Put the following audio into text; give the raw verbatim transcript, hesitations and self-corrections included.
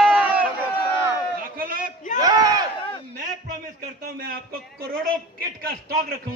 लाखों लोग। तो मैं प्रॉमिस करता हूं, मैं आपको करोड़ों किट का स्टॉक रखूंगा।